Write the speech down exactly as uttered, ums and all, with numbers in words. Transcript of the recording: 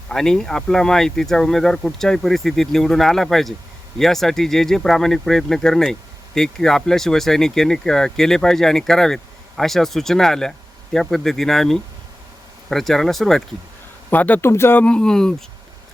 आणि आपला महायुतीचा उमेदवार कुठच्याही परिस्थितीत निवडून आला पाहिजे, यासाठी जे जे प्रामाणिक प्रयत्न करणे ते क- आपल्या शिवसैनिकांनी क- केले पाहिजे आणि करावेत, अशा सूचना आल्या. त्या पद्धतीनं आम्ही प्रचाराला सुरुवात केली. मग आता तुमचं म,